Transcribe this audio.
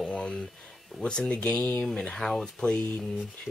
On what's in the game and how it's played and shit.